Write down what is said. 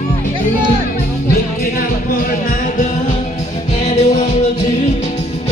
Looking out for another, anyone will do.